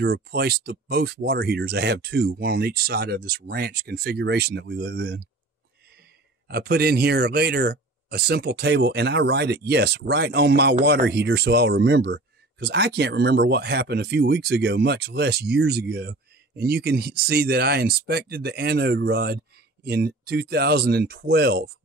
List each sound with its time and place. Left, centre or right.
0.0 s speech: right
6.4 s speech: right